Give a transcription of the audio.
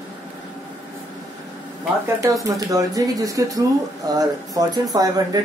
बात करते हैं उस मेथोडोलॉजी की जिसके थ्रू फॉर्चून 500।